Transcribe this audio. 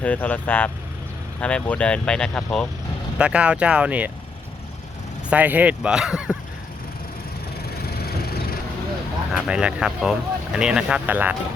ถือโทรศัพท์ ให้แม่บัวเดินไปนะครับผมตะก้าวเจ้านี่ ไซเฮดบ่ ไปแล้วครับผม อันนี้นะครับตลาด